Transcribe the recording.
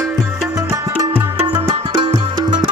(no speech)